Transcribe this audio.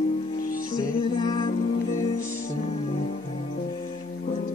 Sit and listen.